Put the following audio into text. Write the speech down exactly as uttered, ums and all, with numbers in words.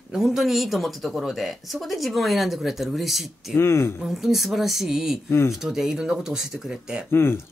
本当にいいと思ったところで、そこで自分を選んでくれたら嬉しいっていう、うん。まあ、本当に素晴らしい人で、いろんなことを教えてくれて。うん。